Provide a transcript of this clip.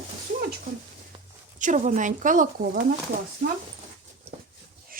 Сумочка червоненька, лакована, класна.